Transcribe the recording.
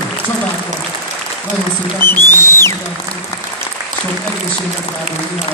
Csabáknak nagyon szépen köszönjük, hogy itt lehettünk. Sok egészséget várunk.